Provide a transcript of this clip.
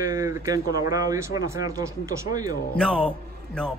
Que han colaborado y eso van a cenar todos juntos hoy o...? No, no.